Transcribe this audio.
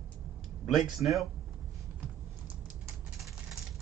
Blake Snell.